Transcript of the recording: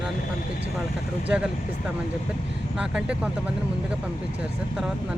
పంపించి వాళ్ళకి అక్కడ ఉద్యోగాలు ఇప్పిస్తామని చెప్పి నాకంటే కొంతమందిని ముందుగా పంపించారు సార్. తర్వాత నన్ను.